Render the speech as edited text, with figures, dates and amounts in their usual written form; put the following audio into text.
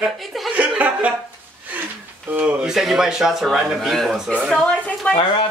It's actually. Oh, You said you buy shots for random people, so. So I take my.